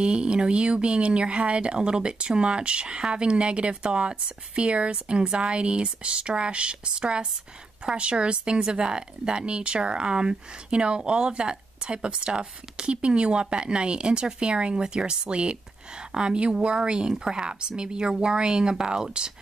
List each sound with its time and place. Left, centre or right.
0.0 s speech: right